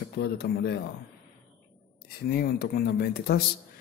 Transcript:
Step 2 data model. Di sini untuk menambah entitas,